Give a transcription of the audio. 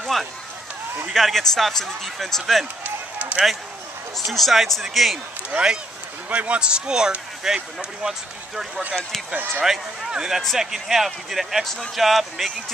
Want. But we got to get stops on the defensive end, okay? It's two sides to the game, all right? Everybody wants to score, okay, but nobody wants to do dirty work on defense, all right? And in that second half, we did an excellent job of making